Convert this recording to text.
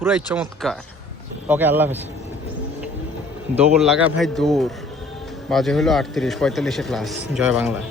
পুরাই চমৎকার। ওকে, আল্লাহ হাফেজ। দৌড় লাগা ভাই দৌড়। বাজে হলো 8:30, 45-এ ক্লাস। জয় বাংলা।